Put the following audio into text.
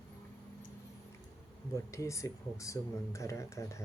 บทที่ 16 สุมังคลคาถา